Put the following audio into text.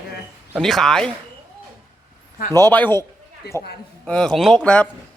อันนี้ขาย ล้อใบ6ของนกนะครับ